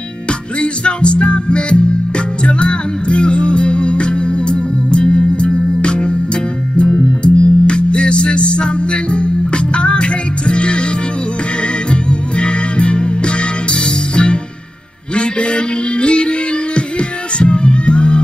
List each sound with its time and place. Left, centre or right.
0.3 s music: left
11.9 s music: left